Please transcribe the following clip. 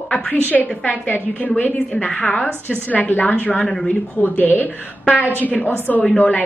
Appreciate the fact that you can wear these in the house just to like lounge around on a really cold day, but you can also,